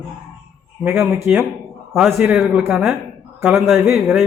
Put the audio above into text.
மிக முக்கியம். ஆசிரியர்களுக்கான கலந்தாய்வு விரைவில்.